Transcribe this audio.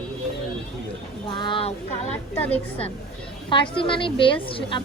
Wow, কালারটা দেখছেন, ফার্সি মানে বেস্ট।